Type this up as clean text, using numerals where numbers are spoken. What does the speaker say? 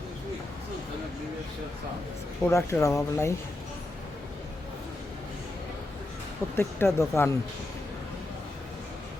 প্রোডাক্টের অভাব নাই, প্রত্যেকটা দোকান।